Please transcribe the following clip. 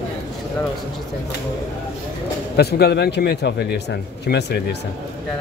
Şükürlər olsun ki, çempion oldum. Bəs bu qələbəni kimə ithaf eləyirsən? Kimə həsr eləyirsən?